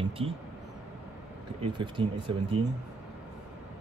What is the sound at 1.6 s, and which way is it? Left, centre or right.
Speech, centre.